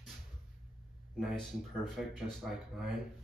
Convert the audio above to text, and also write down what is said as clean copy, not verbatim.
Nice and perfect, just like mine.